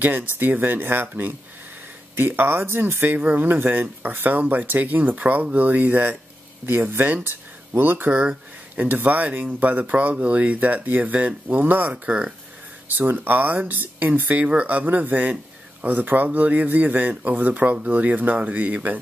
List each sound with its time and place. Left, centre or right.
0.0 s speech: right
12.1 s speech: centre
12.8 s speech: right
14.4 s speech: right